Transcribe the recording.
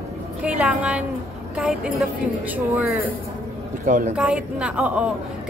Kailangan kahit in the future, Ikaw lang. Kahit na, oo.